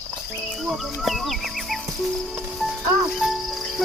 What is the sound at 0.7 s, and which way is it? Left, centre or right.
Speech, centre.